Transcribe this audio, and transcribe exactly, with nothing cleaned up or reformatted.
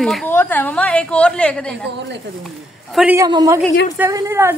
बहुत है मम्मा, एक और लेके देना। और लेके दूंगी। फरीहा मम्मा के गिफ्ट से भी नहीं राजी।